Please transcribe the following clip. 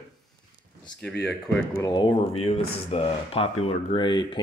Just give you a quick little overview. This is the popular gray paint.